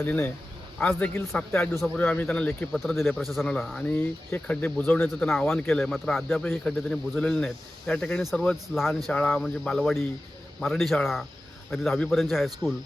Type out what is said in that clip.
झाली नाही. आज देखील 7 ते 8 दिवसापूर्वी आम्ही त्यांना लेखी पत्र दिले प्रशासनाला आणि हे खड्डे बुजवण्याचं त्यांना आवाहन केलं आहे. मात्र अद्यापही हे खड्डे त्यांनी बुजवलेले नाहीत. या ठिकाणी सर्वच लहान शाळा म्हणजे बालवाडी, मराठी शाळा, अगदी 10वीपर्यंतचे हायस्कूल.